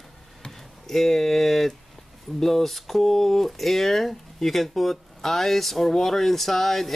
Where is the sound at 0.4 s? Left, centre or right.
Centre.